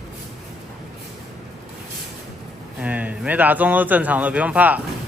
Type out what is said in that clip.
哎，没打中都正常的，不用怕。